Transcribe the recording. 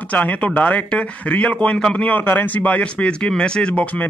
चाहें तो direct real coin company और currency buyers page के मैसेज बॉक्स में।